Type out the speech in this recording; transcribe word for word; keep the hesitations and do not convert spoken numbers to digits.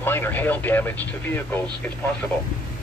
Minor hail damage to vehicles is possible.